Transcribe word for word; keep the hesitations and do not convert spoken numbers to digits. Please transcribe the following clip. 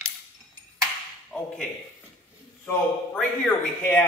Okay, so right here we have